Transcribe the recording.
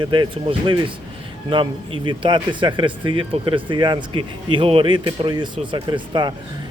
Дає цю можливість нам і вітатися по-християнськи, і говорити про Ісуса Христа.